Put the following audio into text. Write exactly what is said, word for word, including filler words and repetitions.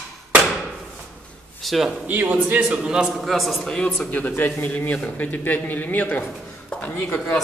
Все. И вот здесь вот у нас как раз остается где-то пять миллиметров. Эти пять миллиметров, они как раз